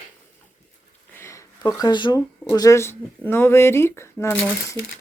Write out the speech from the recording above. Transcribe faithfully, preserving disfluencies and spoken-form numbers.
Покажу, уже ж новий рік на носі.